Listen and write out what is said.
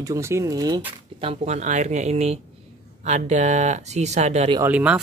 Ujung sini di tampungan airnya ini ada sisa dari oli.